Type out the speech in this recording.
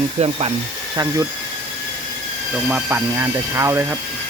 เครื่องปั่นช่างยุทธ ลงมาปั่นงานแต่เช้าเลยครับ